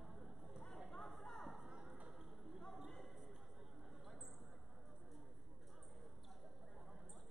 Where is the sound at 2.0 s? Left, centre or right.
Centre.